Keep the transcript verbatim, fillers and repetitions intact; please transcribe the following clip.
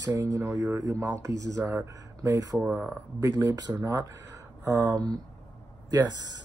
Saying, you know, your, your mouthpieces are made for uh, big lips or not. Um, yes.